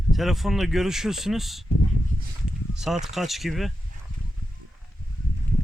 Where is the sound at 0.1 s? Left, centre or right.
Centre.